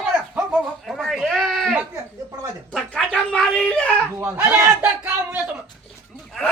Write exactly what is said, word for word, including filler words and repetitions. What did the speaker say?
હો, હો, હો, હો, એ! એ પડવા દે. ધક્કા ચમ મારી લે? જોવા અરે આ ધક્કા હું એ તો.